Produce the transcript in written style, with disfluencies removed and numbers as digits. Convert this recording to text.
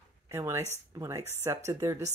And when I accepted their